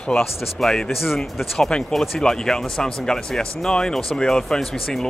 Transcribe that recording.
Plus display. This isn't the top end quality like you get on the Samsung Galaxy S9 or some of the other phones we've seen.